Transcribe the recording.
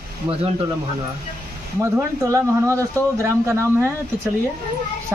मधुबन टोला मोहनवा। मधुबन टोला मोहनवा दोस्तों ग्राम का नाम है। तो चलिए।